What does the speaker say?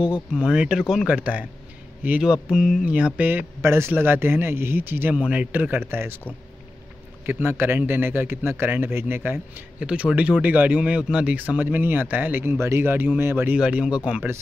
Monitor कौन करता है? ये जो अपन यहाँ पे बड़स लगाते हैं ना, यही चीज़ें मॉनिटर करता है इसको, कितना करंट देने का है, कितना करंट भेजने का है। ये तो छोटी छोटी गाड़ियों में उतना समझ में नहीं आता है, लेकिन बड़ी गाड़ियों में, बड़ी गाड़ियों का।